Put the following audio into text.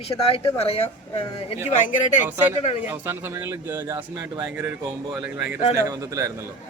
വിശദമായിട്ട് പറയാം. എനിക്ക് ഭയങ്കരമായിട്ട് എക്സൈറ്റഡ് ആണ് ഞാൻ. അവസാന സമയങ്ങളിൽ ജാസ്മിനായിട്ട് ഭയങ്കര ഒരു കോംബോ അല്ലെങ്കിൽ ഭയങ്കര സ്നേഹബന്ധത്തിലായിരുന്നല്ലോ.